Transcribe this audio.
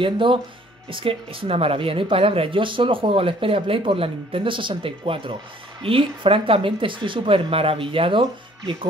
Viendo, es que es una maravilla, no hay palabra. Yo solo juego al Xperia Play por la Nintendo 64 y francamente estoy súper maravillado de